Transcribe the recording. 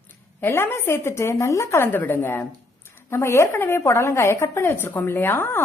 எல்லாமே சேர்த்துட்டு நல்லா கலந்து விடுங்க. நம்ம ஏற்கனவே புடலங்காயை கட் பண்ணி வச்சிருக்கோம் இல்லையா?